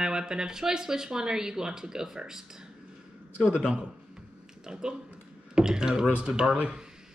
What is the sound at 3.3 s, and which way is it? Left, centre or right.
A man's voice, right.